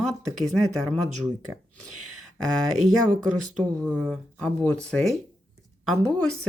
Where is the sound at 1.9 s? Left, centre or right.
Right.